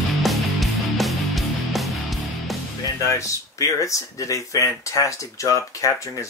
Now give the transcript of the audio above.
Bandai Spirits did a fantastic job capturing his